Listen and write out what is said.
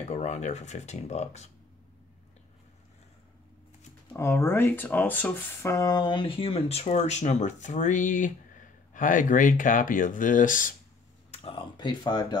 Go wrong there for 15 bucks. All right, also found Human Torch number 3. High grade copy of this. Paid $5.